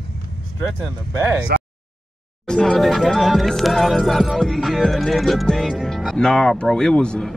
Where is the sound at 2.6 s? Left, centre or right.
Centre.